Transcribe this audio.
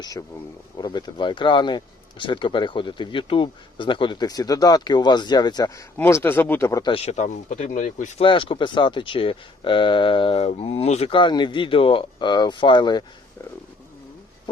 Щоб, ну, робити два екрани, швидко переходити в YouTube, знаходити всі додатки. У вас з'явиться. Можете забути про те, що там потрібно якусь флешку писати чи музикальні відео файли.